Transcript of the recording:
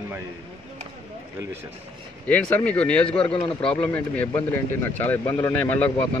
My well wishers. ఏంటి sir మీకు నియోజకవర్గంలో ఉన్న ప్రాబ్లం ఏంటి, మీ ఇబ్బందులు ఏంటి? నాకు చాలా ఇబ్బందులు ఉన్నాయి, మళ్ళీ పోతున్నాను.